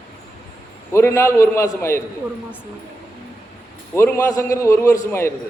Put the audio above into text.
ஒரு நாள் ஒரு மாதம் ஆயிடுது. ஒரு மாதம். ஒரு மாதங்கிறது ஒரு வருஷம் ஆயிடுது.